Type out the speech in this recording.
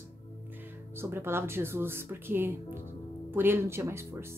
Sobre a palavra de Jesus, porque por ele não tinha mais força.